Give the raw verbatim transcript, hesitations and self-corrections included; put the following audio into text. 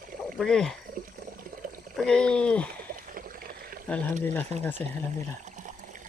Pergi. Pergi. Alhamdulillah, terima kasih. Alhamdulillah.